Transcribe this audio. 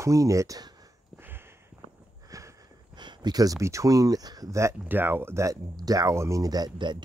Between it, because between that dowel, I mean that